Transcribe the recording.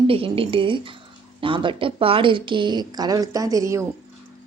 கிண்டிட்டு நான் பட்ட பாடு இருக்கே, கடவுளுக்கு தான் தெரியும்.